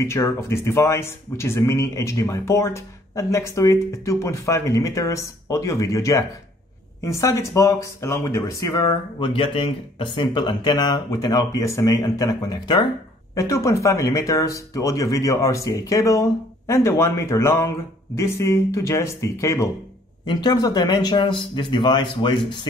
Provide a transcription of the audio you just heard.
Feature of this device, which is a mini HDMI port, and next to it a 2.5mm audio-video jack. Inside its box, along with the receiver, we're getting a simple antenna with an RPSMA antenna connector, a 2.5mm to audio-video RCA cable, and a 1 meter long DC to JST cable. In terms of dimensions, this device weighs